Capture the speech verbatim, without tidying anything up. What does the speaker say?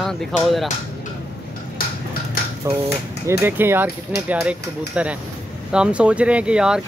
हाँ दिखाओ ज़रा। तो ये देखें यार कितने प्यारे कबूतर हैं। तो हम सोच रहे हैं कि यार।